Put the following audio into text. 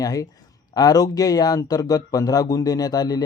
आहे. आरोग्य या अंतर्गत 15 गुण देण्यात आलेले.